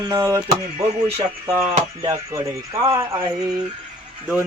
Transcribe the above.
तुम्ही बघू शकता आपल्याकडे काय आहे. दोन.